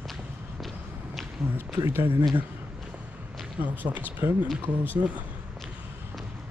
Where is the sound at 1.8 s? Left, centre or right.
Right.